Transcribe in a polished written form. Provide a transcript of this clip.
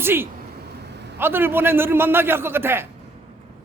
아들을 보내 너를 만나게 할 것 같아.